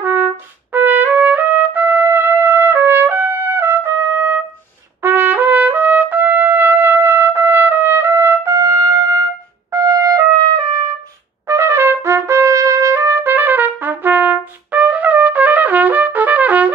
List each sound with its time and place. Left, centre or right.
0.0 s trumpet: right
11.4 s trumpet: right